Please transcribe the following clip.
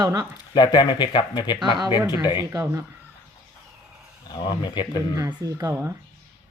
เนาะ แล้วแต่แม่เพชรครับแม่เพชรมักเด่นชุดใด 549เนาะ เอาแม่เพชรเป็น เด่น549อ่ะ